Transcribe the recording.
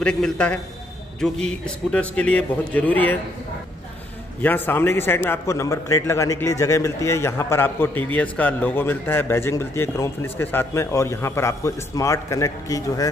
Break मिलता है, जो कि स्कूटर्स के लिए बहुत ज़रूरी है। यहाँ सामने की साइड में आपको नंबर प्लेट लगाने के लिए जगह मिलती है। यहाँ पर आपको TVS का लोगो मिलता है, बैजिंग मिलती है क्रोम फिनिश के साथ में। और यहाँ पर आपको स्मार्ट कनेक्ट की जो है।